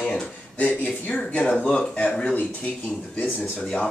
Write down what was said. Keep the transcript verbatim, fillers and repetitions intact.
That if you're gonna look at really taking the business or the